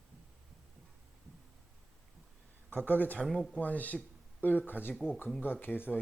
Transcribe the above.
각각의 잘못 구한 식을 가지고 근과 계수와